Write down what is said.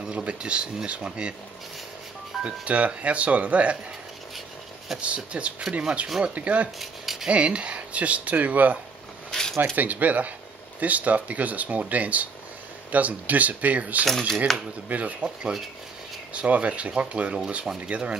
A little bit just in this one here. But outside of that, that's pretty much right to go. And just to make things better, this stuff, because it's more dense, doesn't disappear as soon as you hit it with a bit of hot glue. So I've actually hot glued all this one together, and